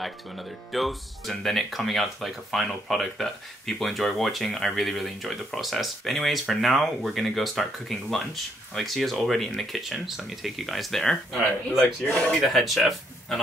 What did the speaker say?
Back to another dose, and then it coming out to like a final product that people enjoy watching. I really, really enjoyed the process. But anyways, for now, we're gonna go start cooking lunch. Alexia's already in the kitchen, so let me take you guys there. All right, Alex, you're gonna be the head chef, and